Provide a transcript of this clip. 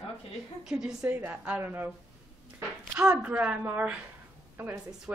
Okay. Could you say that? I don't know. Hug grammar. I'm gonna say.